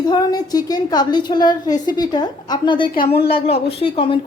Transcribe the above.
এই ধরনের চিকেন কাবলি ছোলার রেসিপিটা আপনাদের কেমন লাগলো অবশ্যই কমেন্ট।